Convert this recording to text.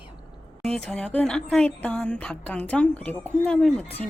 오늘 저녁은 아까 했던 닭강정 그리고 콩나물 무침.